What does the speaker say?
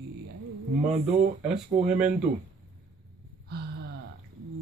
Mande w èske w renmen l tou?